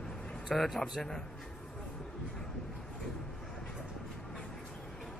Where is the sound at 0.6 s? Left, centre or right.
Centre.